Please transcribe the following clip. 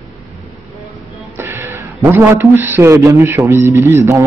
Bonjour à tous, bienvenue sur Visibilis dans